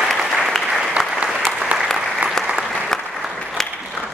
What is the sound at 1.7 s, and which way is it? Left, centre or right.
Applause, right.